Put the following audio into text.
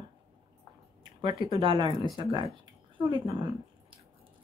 $42 yung isa, guys. Sulit naman.